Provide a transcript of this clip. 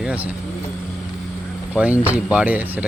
ঠিক আছে, কয় ইঞ্চি বাড়ে সেটা।